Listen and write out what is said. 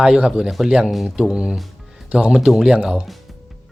อยู่ครับตัวเนี้ยเพิ่นเลี้ยงจูงเจ้าของมันจูงเลี้ยงเอา